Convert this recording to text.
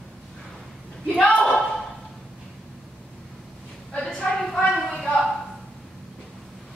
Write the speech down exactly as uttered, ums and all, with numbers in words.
You know, by the time you finally wake up,